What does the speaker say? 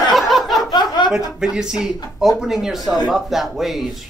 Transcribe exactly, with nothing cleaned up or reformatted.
But, but you see, opening yourself up that way is